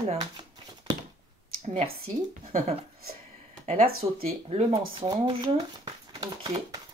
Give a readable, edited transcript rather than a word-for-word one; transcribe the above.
Merci. Elle a sauté. Le mensonge. Ok.